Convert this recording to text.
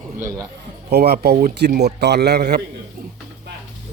เลิกละ เพราะว่าเปาวุ้นจิ้นหมดตอนแล้วนะครับ